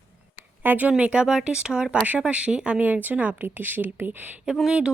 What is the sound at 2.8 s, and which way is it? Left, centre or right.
A woman's voice, right.